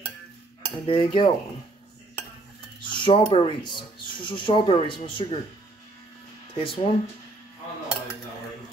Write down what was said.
And there you go. Strawberries. Strawberries with sugar. Taste one. I don't know why it's not working.